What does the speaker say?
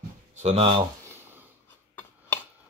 So now